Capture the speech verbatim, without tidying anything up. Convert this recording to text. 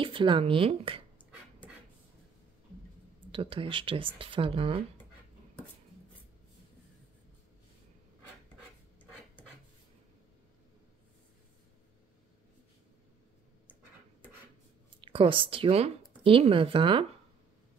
Flaming. Tutaj jeszcze jest fala. Kostium i mewa.